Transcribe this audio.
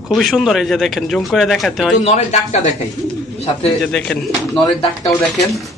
খুবই সুন্দর। এই যে দেখেন, জুম করে দেখাতে হয়। নরের ডাকটা দেখাই সাথে, যে দেখেন নরের ডাকটাও দেখেন।